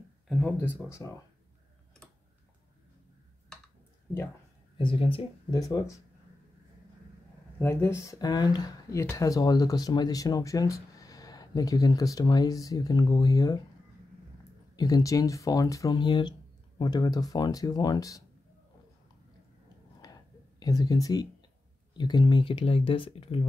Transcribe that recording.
And hope this works now. Yeah, as you can see, this works like this, and it has all the customization options. Like you can customize, you can go here, you can change fonts from here, whatever the fonts you want. As you can see, you can make it like this, it will